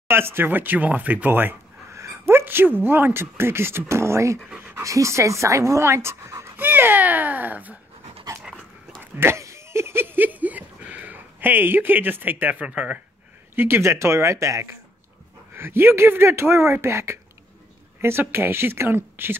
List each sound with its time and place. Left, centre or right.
0.1 s speech: right
1.9 s speech: right
4.6 s pant: right
4.8 s speech: right
6.5 s speech: right
9.0 s a sound: right
13.6 s speech: right
15.5 s speech: right
18.3 s speech: right